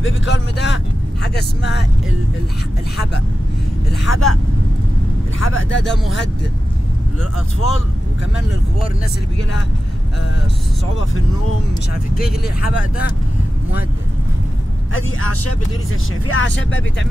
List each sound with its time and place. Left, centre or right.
0.0 s speech: left
3.9 s speech: left
5.4 s speech: left
7.6 s speech: left
15.0 s speech: left